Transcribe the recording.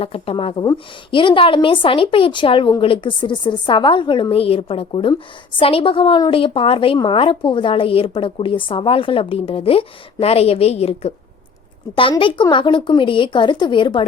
காலகட்டமாகவும் இருந்தாலுமே சனி பெயர்ச்சியால் உங்களுக்கு சிறு சிறு சவால்களுமே ஏற்படக்கூடும். சனி பகவானுடைய பார்வை மாறப்போவதால ஏற்படக்கூடிய சவால்கள் அப்படின்றது நிறையவே இருக்கு. தந்தைக்கும் மகனுக்கும் இடையே கருத்து வேறுபாடு.